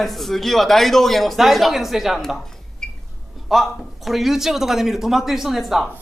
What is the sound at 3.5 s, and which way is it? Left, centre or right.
Speech, centre.